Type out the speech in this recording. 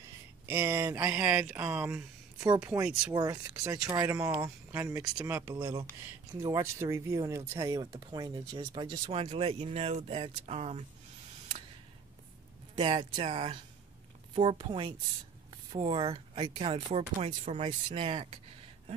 And I had 4 points worth because I tried them all, kind of mixed them up a little. You can go watch the review and it'll tell you what the pointage is. But I just wanted to let you know that 4 points for, I counted 4 points for my snack.